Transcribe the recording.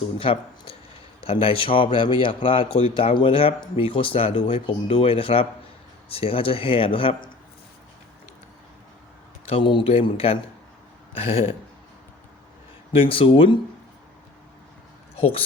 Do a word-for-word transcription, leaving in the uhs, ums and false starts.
ศูนย์ ครับ ท่านใดชอบแล้วไม่อยากพลาดกดติดตามไว้นะครับ มีโฆษณาดูให้ผมด้วยนะครับ เสียงอาจจะแหบนะครับ ก็งงตัวเองเหมือนกัน หนึ่งศูนย์ หก